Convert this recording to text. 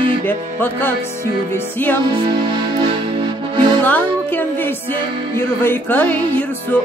Pakaks jų visiems. Jų laukiam visi, ir vaikai, ir su.